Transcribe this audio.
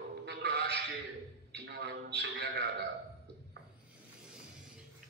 Doutor, acho que não seria agradável.